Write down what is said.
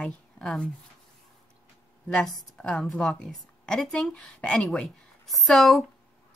Last vlog is editing. But anyway, so.